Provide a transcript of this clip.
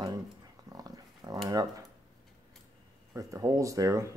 Come on, I line it up with the holes there.